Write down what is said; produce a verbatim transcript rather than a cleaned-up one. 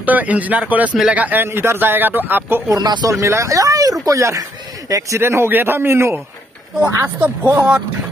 तो engineer college मिलेगा and इधर जाएगा तो आपको अरुणाचल मिलेगा। यार रुको यार, एक्सीडेंट हो गया था मीनू। तो आज तो बहुत।